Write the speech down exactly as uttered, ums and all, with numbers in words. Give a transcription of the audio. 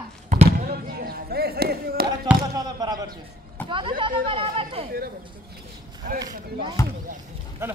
अरे चौदह चौदह बराबर से। चौदह चौदह बराबर से।